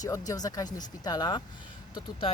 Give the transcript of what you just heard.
Oddział zakaźny szpitala. To tutaj.